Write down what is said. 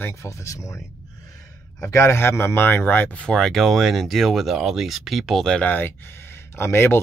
Thankful this morning. I've got to have my mind right before I go in and deal with all these people that I'm able